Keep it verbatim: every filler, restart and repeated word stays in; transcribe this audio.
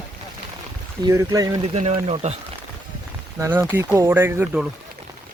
ഈ ഒരു ക്ലൈമറ്റിൽ തന്നെ വന്നോട്ടാ, എന്നാലേ നമുക്ക് ഈ കോടയൊക്കെ കിട്ടുള്ളൂ.